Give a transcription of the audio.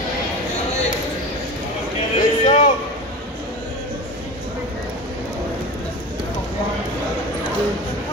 Face out.